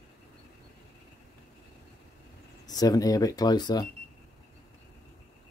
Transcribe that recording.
70 a bit closer.